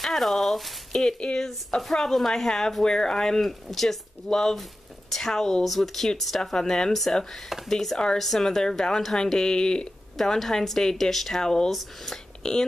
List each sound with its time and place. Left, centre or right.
0.0 s speech: centre
1.2 s speech: centre
3.4 s speech: centre
7.4 s speech: centre
7.7 s speech: centre
11.7 s speech: centre
12.4 s speech: centre